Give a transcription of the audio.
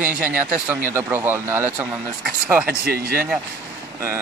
Więzienia też są niedobrowolne, ale co mamy skasować więzienia?